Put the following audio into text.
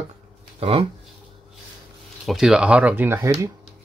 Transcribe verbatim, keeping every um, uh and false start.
تمام. وابتدي بقى اهرب دي الناحية دي.